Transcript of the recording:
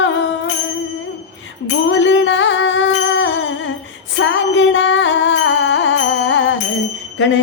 बोलणा सांगणा. कण.